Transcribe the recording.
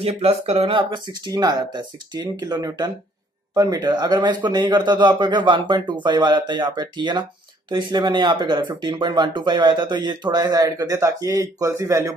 ये प्लस करोगे ना आपका 16 आ जाता है, 16 किलो न्यूटन पर मीटर। अगर मैं इसको नहीं करता तो आपका क्या 1.25 आ जाता है यहाँ पे, ठीक है ना। तो इसलिए मैंने यहाँ पे करा 15.125 आया था, तो ये थोड़ा ऐसा ऐड कर दिया ताकि ये इक्वल सी वैल्यू।